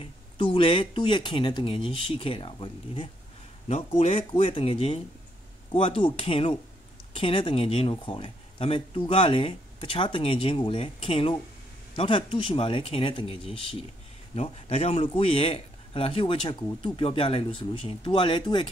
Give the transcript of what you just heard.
သူလည်းသူ့ရဲ့ခင်တဲ့သူငယ်ချင်းရှိခဲ့တာပေါ့ဒီလေနော်။ကိုလည်းကိုယ့်ရဲ့သူငယ်ချင်းကိုကသူ့ကိုခင်လို့ခင်တဲ့သူငယ်ချင်းလို့ခေါ်တယ်။ဒါပေမဲ့သူကလည်းတခြားသူငယ်ချင်းကိုလည်းခင်လို့နောက်ထပ်သူ့ဆီမှာလည်းခင်တဲ့သူငယ်ချင်းရှိတယ်နော်။ဒါကြောင့်မလို့ကိုယ့်ရဲ့ဟလာလျှို့ဝှက်ချက်ကိုသူ့ပြောပြလိုက်လို့ဆိုလို့ရှိရင် သူကလည်းသူ့ရဲ့